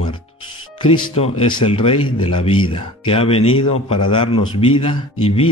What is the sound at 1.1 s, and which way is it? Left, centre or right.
Speech, centre.